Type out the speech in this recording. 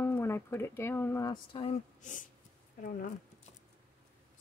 When I put it down last time. I don't know.